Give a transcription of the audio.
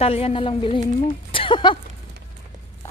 Italian na lang bilhin mo.